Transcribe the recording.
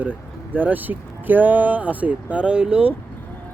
যারা শিক্ষা আছে তারা হইলো।